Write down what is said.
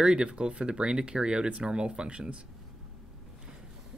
Very difficult for the brain to carry out its normal functions.